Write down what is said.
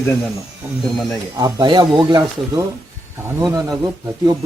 ನಾನು ಇವ್ರ ಮನೆಗೆ. ಆ ಭಯ ಹೋಗ್ಲಾಡ್ಸೋದು ಕಾನೂನು ಅನ್ನೋದು ಪ್ರತಿಯೊಬ್ಬ.